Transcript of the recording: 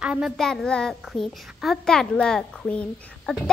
I'm a bad luck queen, a bad luck queen, a